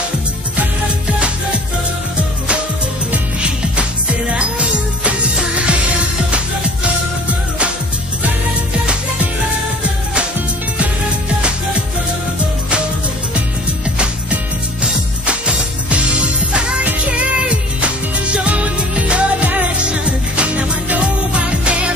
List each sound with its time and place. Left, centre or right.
2.1 s music: right
13.9 s music: right